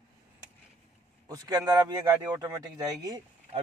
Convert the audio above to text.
उसके अंदर अब ये गाड़ी ऑटोमेटिक जाएगी।